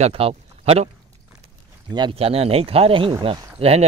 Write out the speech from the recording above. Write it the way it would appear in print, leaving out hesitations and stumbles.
खाओ, हटो। यहाँ चना नहीं खा रही हूँ, रहने।